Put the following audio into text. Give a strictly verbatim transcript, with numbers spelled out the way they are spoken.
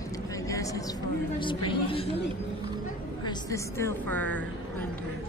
I guess it's for spring. Or is this still for winter?